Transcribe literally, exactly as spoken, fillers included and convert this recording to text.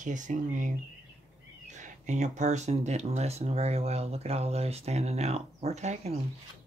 Kissing you. And your person didn't listen very well. Look at all those standing out. We're taking them.